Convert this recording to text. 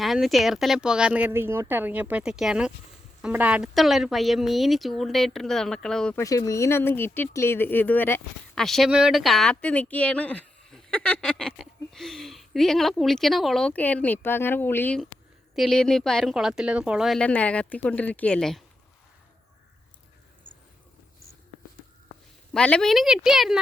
ഞാനിന്ന് ചേർത്തല പോകാമെന്ന് കരുതി ഇങ്ങോട്ട് ഇറങ്ങിയപ്പോഴത്തേക്കാണ് നമ്മുടെ അടുത്തുള്ളൊരു പയ്യൻ മീൻ ചൂണ്ടയിട്ടുണ്ട് നടക്കണത്. പക്ഷേ മീനൊന്നും കിട്ടിയിട്ടില്ല ഇതുവരെ. അക്ഷമയോട് കാത്ത് നിൽക്കുകയാണ്. ഇത് ഞങ്ങളെ കുളിക്കണ കുളമൊക്കെ ആയിരുന്നു. ഇപ്പം അങ്ങനെ കുളിയും തെളിയുന്ന ഇപ്പം ആരും കുളത്തിലൊന്നും, കുളമെല്ലാം നികത്തിക്കൊണ്ടിരിക്കുകയല്ലേ. വല്ല മീനും കിട്ടിയായിരുന്നു.